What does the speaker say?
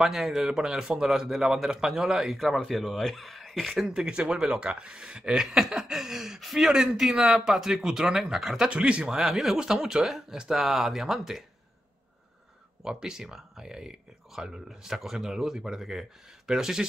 España y le ponen el fondo de la bandera española y clama al cielo. Hay gente que se vuelve loca. Fiorentina, Patrick Cutrone. Una carta chulísima, ¿eh? A mí me gusta mucho, ¿eh? Esta diamante. Guapísima. Ahí, ahí. Está cogiendo la luz y parece que... Pero sí.